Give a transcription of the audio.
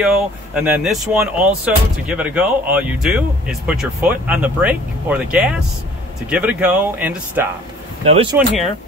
And then this one also, to give it a go, all you do is put your foot on the brake or the gas to give it a go and to stop. Now this one here